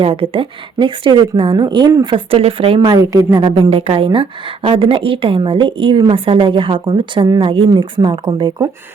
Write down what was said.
ಆಗುತ್ತೆ. ನೆಕ್ಸ್ಟ್ ಇದಕ್ಕೆ ನಾನು ಏನು ಫಸ್ಟಲ್ಲೇ ಫ್ರೈ ಮಾಡಿಟ್ಟಿದ್ನಲ್ಲ ಬೆಂಡೆಕಾಯಿನ, ಅದನ್ನು ಈ ಟೈಮಲ್ಲಿ ಈ ಮಸಾಲೆಗೆ ಹಾಕ್ಕೊಂಡು ಚೆನ್ನಾಗಿ ಮಿಕ್ಸ್ ಮಾಡ್ಕೊಬೇಕು.